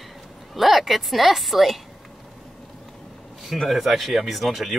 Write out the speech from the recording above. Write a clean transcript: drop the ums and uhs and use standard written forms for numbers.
Look, it's Nestle. It's actually המזנון של.